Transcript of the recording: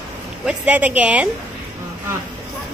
What's that again?